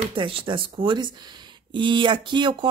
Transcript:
O teste das cores. E aqui eu coloco.